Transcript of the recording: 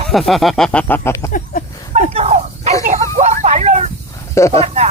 อันนี้มันความฝันเรา